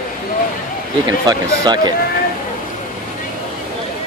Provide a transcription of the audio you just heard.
You can fucking suck it.